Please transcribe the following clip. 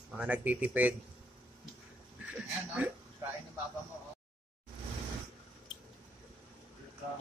Mga nagtitipid. Ayan, no? Kain ng baba mo, oh.